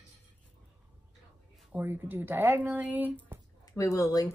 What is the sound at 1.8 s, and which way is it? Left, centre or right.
Speech, right.